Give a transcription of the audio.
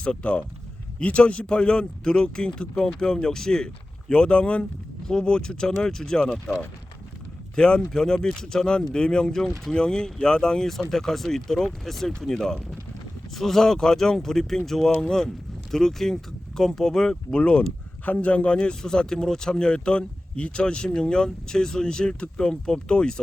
있었다. 2018년 드루킹 특검법 역시 여당은 후보 추천을 주지 않았다. 대한변협이 추천한 4명 중 2명이 야당이 선택할 수 있도록 했을 뿐이다. 수사 과정 브리핑 조항은 드루킹 특검법을 물론 한 장관이 수사팀으로 참여했던 2016년 최순실 특검법도 있었다.